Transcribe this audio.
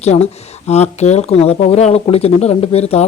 കേൾക്കുന്നത്. അപ്പോൾ ഒരാൾ കുളിക്കുന്നുണ്ട്, രണ്ട് പേര് താഴെ.